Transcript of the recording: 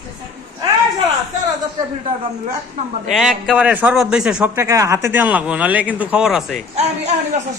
এই শালা, 4000 টাকা ফিল্টার দাম দিল, এক নাম্বার। একেবারে শরবত বেচে সব টাকা হাতে দেওয়ান লাগবো, নাহলে কিন্তু খবর আছে। এখনই।